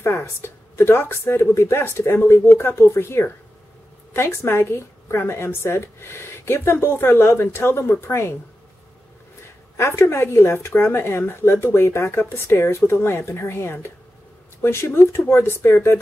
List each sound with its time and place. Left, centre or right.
0.0 s a woman's voice: left
9.8 s a woman's voice: left